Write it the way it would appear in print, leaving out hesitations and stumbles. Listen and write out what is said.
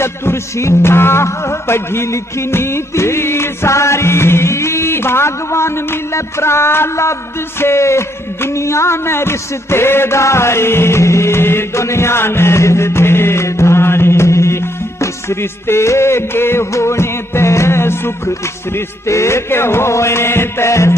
चतुर सीता पढ़ी लिखी नीति सारी। भागवान मिले प्रारब्ध से दुनिया ने रिश्तेदारी, दुनिया ने रिश्तेदारी। इस रिश्ते के होने ते सुख, इस रिश्ते के होने ते।